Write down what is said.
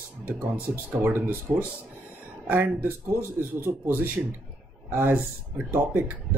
The concepts covered in this course. And this course is also positioned as a topic.